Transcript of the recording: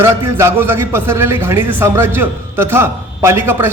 शहरातील जागोजागी पसरलेले घाणीचे साम्राज्य तथा पालिका.